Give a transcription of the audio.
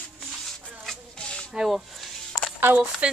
I will finish.